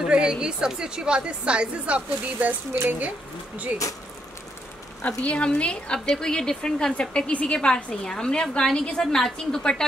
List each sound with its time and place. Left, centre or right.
0.0 s a woman's voice: centre
2.7 s speech: right
5.0 s a woman's voice: left